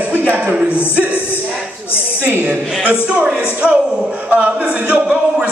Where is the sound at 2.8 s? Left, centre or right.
Right.